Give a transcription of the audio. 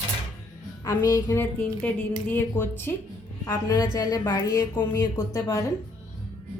আমি এখানে 3টে ডিম দিয়ে করছি, আপনারা চাইলে বাড়িয়ে কমিয়ে করতে পারেন।